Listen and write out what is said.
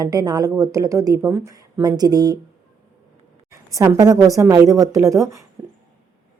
అంటే 4 ఒత్తులతో దీపం మంచిది. సంపద కోసం 5 ఒత్తులతో.